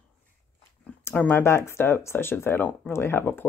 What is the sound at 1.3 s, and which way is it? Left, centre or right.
Speech, left.